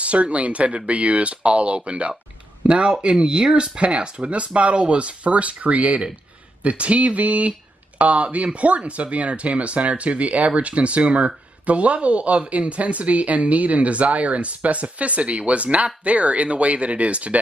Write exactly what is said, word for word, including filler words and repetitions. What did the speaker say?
Certainly intended to be used all opened up. Now, in years past, when this model was first created, the T V, uh, the importance of the entertainment center to the average consumer, the level of intensity and need and desire and specificity was not there in the way that it is today.